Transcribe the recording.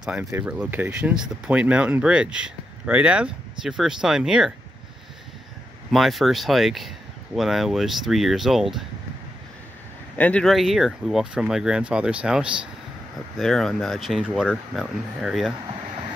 Time favorite locations, the Point Mountain Bridge. Right, Ev? It's your first time here. My first hike when I was 3 years old ended right here. We walked from my grandfather's house up there on Changewater Mountain area.